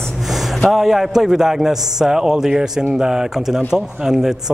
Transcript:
Yeah, I played with Agnes all the years in the Continental, and it's